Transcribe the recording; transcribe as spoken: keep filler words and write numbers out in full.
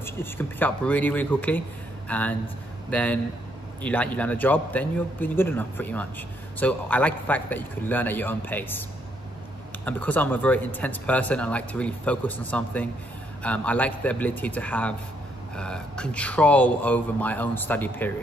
If you can pick up really, really quickly and then you land, you land a job, then you're, you're good enough pretty much. So I like the fact that you could learn at your own pace. And because I'm a very intense person, I like to really focus on something. Um, I like the ability to have uh, control over my own study period.